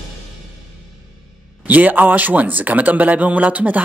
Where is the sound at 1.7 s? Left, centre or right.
Right.